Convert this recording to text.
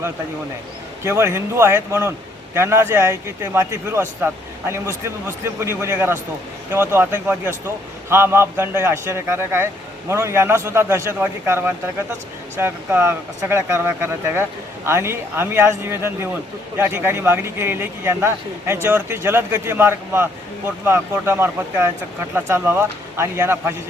वगळता येऊ नये. केवळ हिंदू आहेत म्हणून त्यांना जे आहे की ते माती फिरू असतात आणि मुस्लिम मुस्लिम कोणी गुन्हेगार असतो तेव्हा तो आतंकवादी असतो, हा मापदंड हे आश्चर्यकारक आहे. म्हणून यांनासुद्धा दहशतवादी कारवाईअंतर्गतच सगळ्या कारवाया करण्यात याव्या. आणि आम्ही आज निवेदन देऊन या ठिकाणी मागणी केलेली आहे की यांच्यावरती जलद गती कोर्टामार्फत त्यांचा खटला चालवावा आणि यांना फाशीची.